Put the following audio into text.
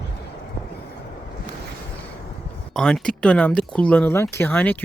Antik dönemde kullanılan kehanet.